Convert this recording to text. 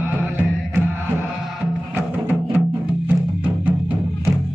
(no speech)